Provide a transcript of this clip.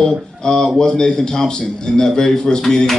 Was Nathan Thompson in that very first meeting.